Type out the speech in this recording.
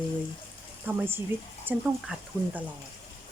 ย ทำไมชีวิตฉันต้องขาดทุนตลอด